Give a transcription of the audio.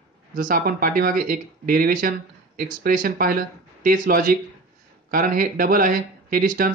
जसं आपण पाठीमागे एक डेरिवेशन एक्सप्रेशन पाहिलं, तेच लॉजिक, कारण हे डबल आहे हे डिस्टन्स.